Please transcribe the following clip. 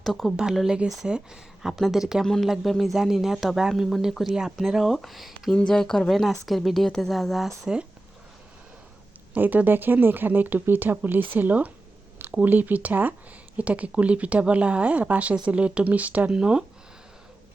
তো খুব ভালো লেগেছে। আপনাদের কেমন লাগবে আমি জানি না, তবে আমি মনে করি আপনারাও এনজয় করবেন আজকের ভিডিওতে যা যা আছে। এই তো দেখেন, এখানে একটু পিঠা পুলি ছিল, কুলি পিঠা, এটাকে কুলি পিঠা বলা হয়। আর পাশে ছিল একটু মিষ্টান্ন।